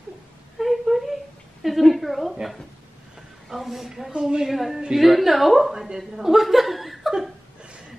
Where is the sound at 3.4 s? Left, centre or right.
Centre.